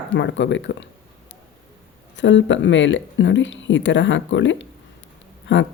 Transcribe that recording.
ಮಾಡ್ಕೋಬೇಕು. ಸ್ವಲ್ಪ ಮೇಲೆ ನೋಡಿ, ಈ ಥರ ಹಾಕ್ಕೊಳ್ಳಿ.